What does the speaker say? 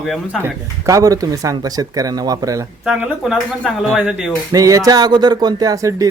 म्हणून सांगा. का बरं तुम्ही सांगता शेतकऱ्यांना वापरायला? चांगलं, कोणाचं पण चांगलं व्हायसाठी हो. नाही, याच्या अगोदर कोणत्या असं?